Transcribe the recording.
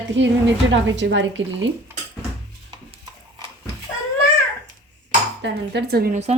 हिरवी मिरची टाकायची बारीक केलेली. त्यानंतर चवीनुसार.